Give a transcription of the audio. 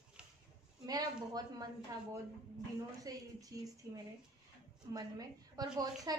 मेरा बहुत मन था, बहुत दिनों से ये चीज़ थी मेरे मन में, और बहुत सारे।